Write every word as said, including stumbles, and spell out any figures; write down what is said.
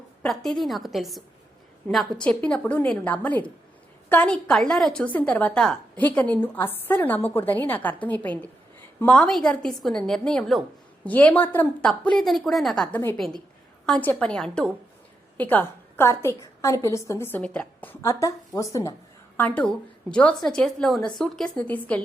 ప్రతిదీ నాకు తెలుసు. నాకు చెప్పినప్పుడు నేను నమ్మలేదు. కానీ కళ్ళారా చూసిన తర్వాత ఇక నిన్ను అస్సలు నమ్మకూడదని నాకు అర్థమైపోయింది. మామయ్య గారు తీసుకున్న నిర్ణయంలో ఏమాత్రం తప్పులేదని కూడా నాకు అర్థమైపోయింది అని చెప్పని అంటూ ఇక కార్తీక్ అని పిలుస్తుంది సుమిత్ర. అత్త వస్తున్నా అంటూ జ్యోత్స్న చేతిలో ఉన్న సూట్ కేసుని తీసుకెళ్లి.